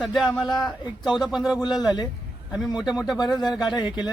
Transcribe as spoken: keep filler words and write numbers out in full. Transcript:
सध्या आम्हाला एक चौदा पंधरा गुलाल झाले. आम्ही मोठ्या मोठ्या बऱ्याच गाड्या हे केल्या.